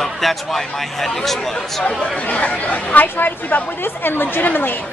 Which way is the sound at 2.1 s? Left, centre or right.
Left.